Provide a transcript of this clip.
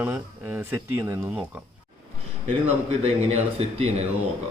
Set ചെയ്യുന്നതെന്ന് നോക്കാം. ഇനി നമുക്ക് ഇത് എങ്ങനെയാണ് സെറ്റ് ചെയ്യുന്നതെന്ന് നോക്കാം.